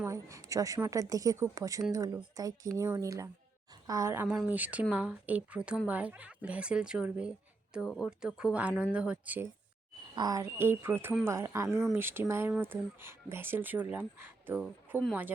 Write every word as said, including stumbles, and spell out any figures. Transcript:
চশমাটা দেখে খুব পছন্দ হলো, তাই কিনেও নিলাম। আর আমার মিষ্টি মা এই প্রথমবার ভেসেল চড়বে, তো ওর তো খুব আনন্দ হচ্ছে। আর এই প্রথমবার আমিও মিষ্টি মায়ের মতন ভেসেল চড়লাম, তো খুব মজা।